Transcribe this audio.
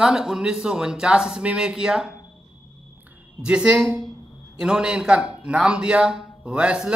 सन 1949 ईस्वी में किया, जिसे इन्होंने इनका नाम दिया वेस्लर।